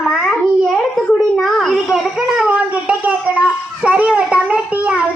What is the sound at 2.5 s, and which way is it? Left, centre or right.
A child's voice, centre.